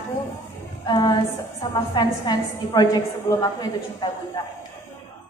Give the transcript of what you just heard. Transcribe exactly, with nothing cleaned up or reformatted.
Aku uh, sama fans-fans di project sebelum aku, yaitu Cinta Buta.